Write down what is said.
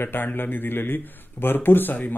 टांडलानी दिलेली भरपूर सारी.